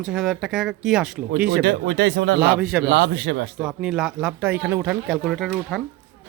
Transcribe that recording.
50,000 টাকা কি আসলো? কি হিসেবে? ওইটাই ওনার লাভ হিসেবে। লাভ হিসেবে আসছে। তো আপনি লাভটা এখানে উঠান, ক্যালকুলেটরে উঠান।